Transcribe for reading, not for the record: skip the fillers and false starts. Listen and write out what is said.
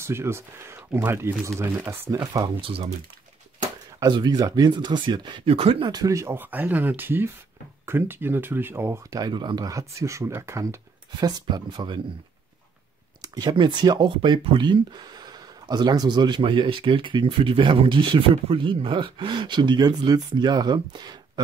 Ist, um halt eben so seine ersten Erfahrungen zu sammeln. Also wie gesagt, wen es interessiert. Ihr könnt natürlich auch alternativ, könnt ihr natürlich auch, der ein oder andere hat es hier schon erkannt, Festplatten verwenden. Ich habe mir jetzt hier auch bei Poolin, also langsam soll ich mal hier echt Geld kriegen für die Werbung, die ich hier für Poolin mache, schon die ganzen letzten Jahre.